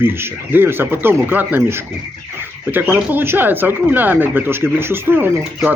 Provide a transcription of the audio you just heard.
Більше. Дивимося по тому кратне мішку. От як воно виходить, округляємо якби трошки в більшу сторону.